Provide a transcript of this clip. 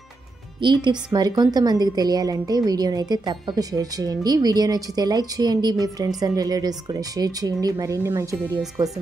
ఈ టిప్స్ మరికొంతమందికి తెలియాలంటే వీడియోనైతే తప్పక షేర్ చేయండి. వీడియో నచ్చితే లైక్ చేయండి, మీ friends and relatives కూడా షేర్ చేయండి. మరిన్ని మంచి వీడియోస్ కోసం.